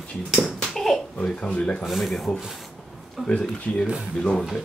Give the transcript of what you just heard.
Itchy. Okay, come relax. Let me can hold. Where's the itchy area? Below, is it?